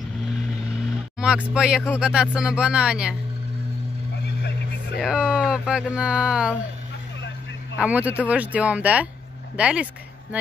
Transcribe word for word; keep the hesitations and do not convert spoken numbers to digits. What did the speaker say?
Макс поехал кататься на банане. Все, погнал. А мы тут его ждем, да? Да, Лиск?